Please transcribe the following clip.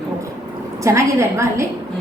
Okay, ಚೆನ್ನಾಗಿದೆ ಅಲ್ವಾ ಅಲ್ಲಿ?